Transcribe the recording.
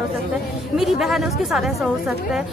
हो सकता है, मेरी बहन है उसके साथ ऐसा हो सकता है।